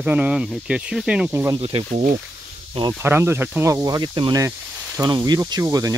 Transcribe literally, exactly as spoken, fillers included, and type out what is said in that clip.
에서는 이렇게 쉴 수 있는 공간도 되고 어, 바람도 잘 통하고 하기 때문에 저는 위로 키우거든요.